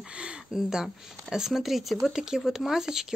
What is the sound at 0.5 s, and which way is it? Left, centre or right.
Speech, centre.